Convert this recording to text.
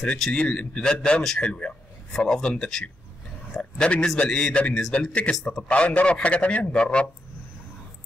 Stretch دي الامتداد ده مش حلو يعني، فالأفضل انت تشيله. طيب ده بالنسبة لايه؟ ده بالنسبة لل text. طب تعالى نجرب حاجة ثانية، نجرب.